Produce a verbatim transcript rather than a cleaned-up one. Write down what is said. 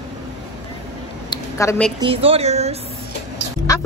Gotta make these orders. I